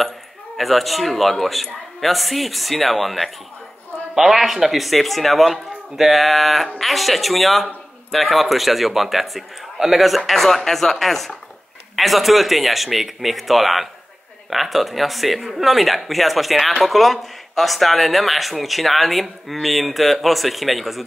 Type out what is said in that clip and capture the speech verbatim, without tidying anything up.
Ez a csillagos. Olyan szép színe van neki. Már másiknak is szép színe van, de ez se csúnya, de nekem akkor is ez jobban tetszik. Meg az, ez a, ez a, ez, ez a töltényes még, még talán. Látod? Ilyen szép. Na minden, úgyhogy ezt most én elpakolom, aztán nem más fogunk csinálni, mint valószínűleg kimegyünk az.